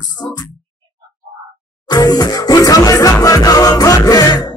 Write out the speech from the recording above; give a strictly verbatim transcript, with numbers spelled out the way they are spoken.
Utaweza mwana wa Monde.